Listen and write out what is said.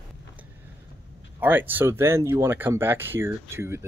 All right, so then you want to come back here to the